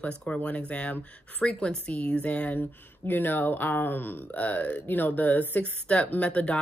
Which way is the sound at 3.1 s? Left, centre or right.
Left.